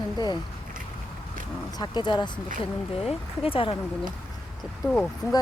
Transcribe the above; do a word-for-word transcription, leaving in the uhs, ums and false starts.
어, 작게 자랐으면 좋겠는데 크게 자라는군요. 또 분갈.